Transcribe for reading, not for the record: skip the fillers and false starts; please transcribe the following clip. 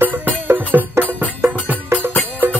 (no speech)